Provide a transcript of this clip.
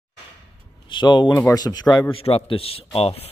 So one of our subscribers dropped this off.